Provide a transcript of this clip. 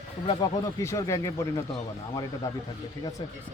তোমরা কখনো কিশোর গ্যাংয়ে পরিণত হবে না, আমার এটা দাবি থাকবে, ঠিক আছে?